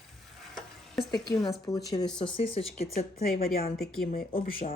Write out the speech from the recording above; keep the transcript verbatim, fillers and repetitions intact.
Ось такі у нас вийшли сосисочки. Це той варіант, який ми обжарили.